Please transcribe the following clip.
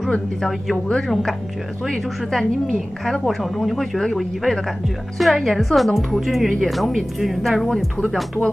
润、比较油的这种感觉，所以就是在你抿开的过程中，你会觉得有移位的感觉。虽然颜色能涂均匀，也能抿均匀，但如果你涂的比较多的。